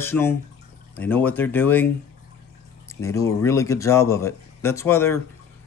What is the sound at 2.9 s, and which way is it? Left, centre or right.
Speech, centre.